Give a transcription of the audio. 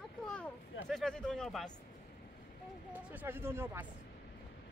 چشم از این دنیا بس. چشم از این دنیا بس.